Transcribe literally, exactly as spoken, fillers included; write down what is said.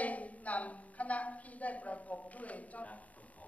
นำคณะที่ได้ประกอบด้วยเจ้า นะต้องขอ